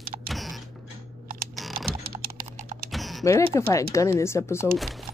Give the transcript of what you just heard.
Maybe I can find a gun in this episode.